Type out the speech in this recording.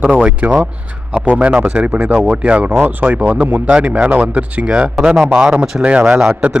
வைக்கும். அப்போவுமே நம்ம சரி பண்ணி தான் ஓட்டி ஆகணும். ஸோ இப்போ வந்து முந்தாணி மேலே வந்துருச்சுங்க. அதான் நம்ம ஆரம்பிச்சு இல்லையா வேலை அட்டத்தில்.